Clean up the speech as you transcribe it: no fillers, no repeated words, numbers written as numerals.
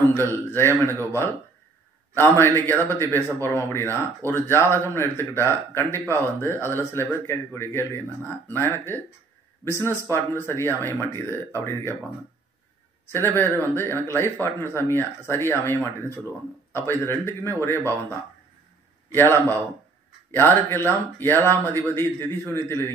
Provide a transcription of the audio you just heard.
உங்கள் ஜெயம் வேணுகோபால். நாம் இன்னைக்கு எதை பற்றி பேச போகிறோம் அப்படின்னா, ஒரு ஜாதகம்னு எடுத்துக்கிட்டால் கண்டிப்பாக வந்து அதில் சில பேர் கேட்கக்கூடிய கேள்வி என்னென்னா, நான் எனக்கு பிஸ்னஸ் பார்ட்னர் சரியாக அமைய மாட்டேங்குது அப்படின்னு கேட்பாங்க. சில பேர் வந்து எனக்கு லைஃப் பார்ட்னர் சரியாக அமைய மாட்டேங்குதுன்னு சொல்லுவாங்க. அப்போ இது ரெண்டுக்குமே ஒரே பாவம் தான், ஏழாம் பாவம். யாருக்கெல்லாம் ஏழாம் அதிபதி திதி சூன்யத்தில்